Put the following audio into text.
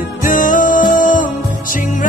Dum shing.